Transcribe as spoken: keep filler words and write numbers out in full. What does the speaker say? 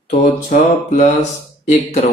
તો છ પ્લસ એક કરવાનું.